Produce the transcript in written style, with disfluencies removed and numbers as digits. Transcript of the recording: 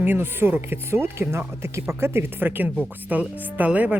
Мінус 40% на такі пакети від Фрекен Бок. Сталева.